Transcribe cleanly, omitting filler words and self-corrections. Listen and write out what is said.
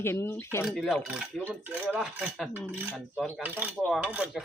เห็น ตอนที่แล้วขูดผิวมันเสียเวลา ขั้นตอนการทำ เพราะว่าเฮาบ่ได้ไป